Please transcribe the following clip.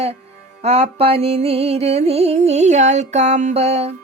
ആ പനിനീര് നീങ്ങിയാൽ കാമ്പ്.